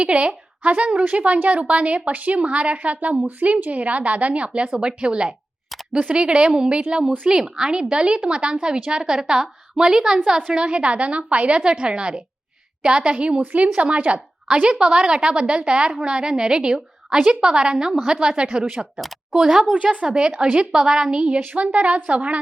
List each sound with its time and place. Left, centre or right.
0.0 s a woman's voice: right
19.7 s a woman's voice: right
21.4 s a woman's voice: right